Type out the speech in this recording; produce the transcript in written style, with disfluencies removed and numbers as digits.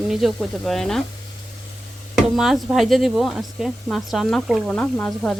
নিজেও করতে পারি না। তো মাছ ভাইজে দিব আজকে, মাছ রান্না করব না, মাছ ভাজা।